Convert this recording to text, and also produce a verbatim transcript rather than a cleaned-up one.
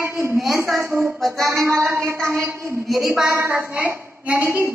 कि मैं सच हूँ, बचाने वाला कहता है कि मेरी बात सच है, यानी कि।